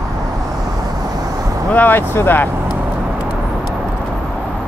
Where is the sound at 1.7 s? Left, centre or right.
Left.